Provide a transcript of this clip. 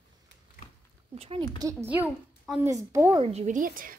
I'm trying to get you on this board, you idiot.